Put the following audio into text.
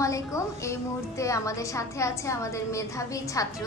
আলাইকুম। এই মুহূর্তে আমাদের সাথে আছে আমাদের মেধাবী ছাত্র।